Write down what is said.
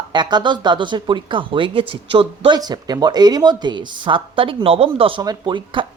একাদশ দ্বাদশের পরীক্ষা হয়ে গেছে 14ই সেপ্টেম্বর। এরই মধ্যে 7 তারিখ নবম দশমের পরীক্ষা।